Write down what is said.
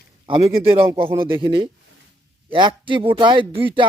আমি কিন্তু এরকম কখনো দেখিনি। একটি বোটায় দুইটা।